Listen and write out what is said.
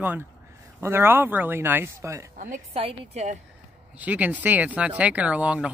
One. Well, they're all really nice, but I'm excited to. As you can see, it's not taking her long to